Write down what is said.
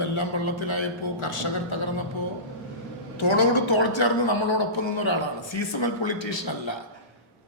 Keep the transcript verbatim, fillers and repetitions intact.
എല്ലാം വെള്ളത്തിലായപ്പോൾ, കർഷകർ തകർന്നപ്പോൾ തോളോട് തോൾ ചേർന്ന് നമ്മളോടൊപ്പം നിന്ന ഒരാളാണ്. സീസണൽ പൊളിറ്റീഷ്യൻ അല്ല.